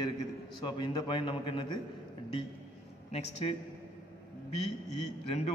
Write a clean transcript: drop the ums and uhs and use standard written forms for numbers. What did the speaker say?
இருக்குது. ஸோ அப்போ இந்த பாயிண்ட் நமக்கு என்னது? D. Next BE ரெண்டும்.